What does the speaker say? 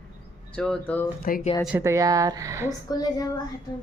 જો તો થઈ ગયા છે તૈયાર. હું સ્કૂલે જવા.